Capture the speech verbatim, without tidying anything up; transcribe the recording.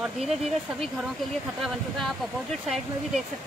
और धीरे धीरे सभी घरों के लिए खतरा बन चुका है। आप अपोजिट साइड में भी देख सकते।